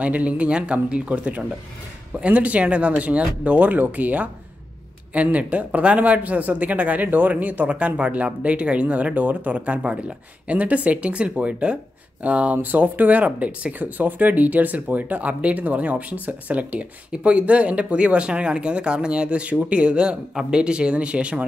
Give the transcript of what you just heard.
അതിൻ്റെ ലിങ്ക് ഞാൻ കമൻറ്റിൽ കൊടുത്തിട്ടുണ്ട്. എന്നിട്ട് ചെയ്യേണ്ടത് എന്താണെന്ന് വെച്ച് കഴിഞ്ഞാൽ ഡോർ ലോക്ക് ചെയ്യുക. എന്നിട്ട് പ്രധാനമായിട്ടും ശ്രദ്ധിക്കേണ്ട കാര്യം, ഡോർ ഇനി തുറക്കാൻ പാടില്ല. അപ്ഡേറ്റ് കഴിയുന്നവരെ ഡോർ തുറക്കാൻ പാടില്ല. എന്നിട്ട് സെറ്റിങ്സിൽ പോയിട്ട് software update, software ഡീറ്റെയിൽസിൽ പോയിട്ട് അപ്ഡേറ്റ് എന്ന് പറഞ്ഞ ഓപ്ഷൻ സെലക്ട് ചെയ്യുക. ഇപ്പോൾ ഇത് എൻ്റെ പുതിയ വെർഷനാണ് കാണിക്കുന്നത്, കാരണം ഞാൻ ഇത് ഷൂട്ട് ചെയ്തത് അപ്ഡേറ്റ് ചെയ്തതിന് ശേഷമാണ്.